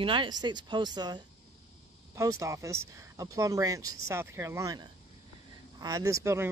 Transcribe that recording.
United States Post Office of Plum Branch, South Carolina. This building